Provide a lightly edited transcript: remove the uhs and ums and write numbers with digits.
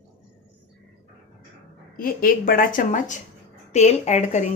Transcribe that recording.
ये 1 बड़ा चम्मच तेल ऐड करेंगे।